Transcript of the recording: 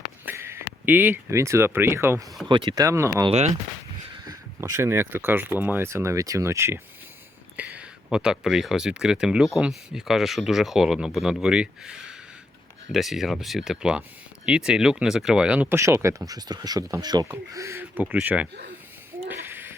І він сюди приїхав, хоч і темно, але машини, як то кажуть, ламаються навіть і вночі. Отак приїхав з відкритим люком і каже, що дуже холодно, бо на дворі 10 градусів тепла. І цей люк не закриває. А ну пощолкай там щось трохи, що ти там щолкав. Повключай.